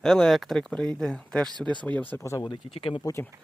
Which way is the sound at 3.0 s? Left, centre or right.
Left.